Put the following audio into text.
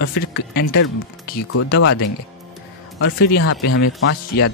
और फिर एंटर की को दबा देंगे और फिर यहाँ पे हमें 5 या